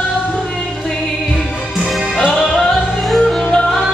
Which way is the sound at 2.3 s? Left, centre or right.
Centre.